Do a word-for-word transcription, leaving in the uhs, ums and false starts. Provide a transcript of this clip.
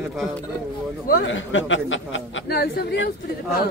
What? No, somebody else put it in the pound.